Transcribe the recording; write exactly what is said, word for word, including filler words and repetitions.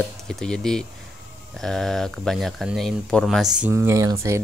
Gitu. Jadi eh, kebanyakannya informasinya yang saya.